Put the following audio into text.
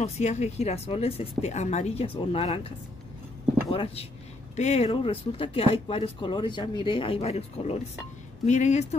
Conocía girasoles amarillas o naranjas, orange, pero resulta que hay varios colores, ya miré, hay varios colores. Miren esto.